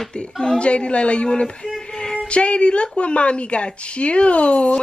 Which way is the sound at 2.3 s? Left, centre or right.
Left.